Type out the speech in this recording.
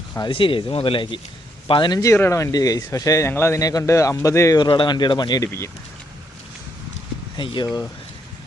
അത് ശരിയാ, ഇത് മുതലാക്കി. 15 യൂറോയുടെ വണ്ടി ഗൈസ്. പക്ഷേ ഞങ്ങൾ അതിനെ കൊണ്ട് 50 യൂറോയുടെ വണ്ടിയുടെ പണിയെടുപ്പിക്കും. അയ്യോ.